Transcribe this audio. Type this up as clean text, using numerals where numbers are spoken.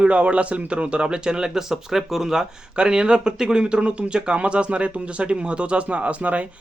Video आवडला असेल मित्रांनो, तर आपल्या चॅनल एकदा सबस्क्राईब करून जा, कारण येणारा प्रत्येक व्हिडिओ मित्रांनो तुमच्या कामाचा असणार आहे, तुमच्यासाठी महत्त्वाचा असणार आहे.